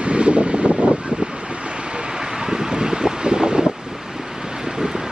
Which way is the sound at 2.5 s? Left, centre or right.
Right.